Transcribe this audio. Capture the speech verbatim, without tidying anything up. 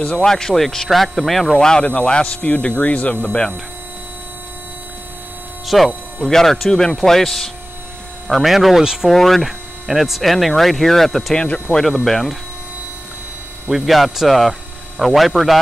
Is it'll actually extract the mandrel out in the last few degrees of the bend. So we've got our tube in place, our mandrel is forward, and it's ending right here at the tangent point of the bend. We've got uh, our wiper dial.